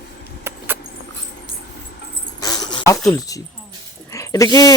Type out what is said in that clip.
হাত তুলছি। এটা কি?